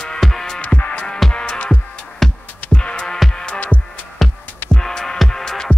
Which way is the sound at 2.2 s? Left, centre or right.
Centre.